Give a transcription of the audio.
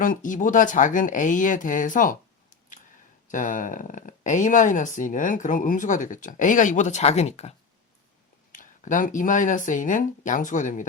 그런 2보다 작은 a에 대해서 자, a-2는 그럼 음수가 되겠죠. A가 2보다 작으니까. 그 다음 2-a는 양수가 됩니다.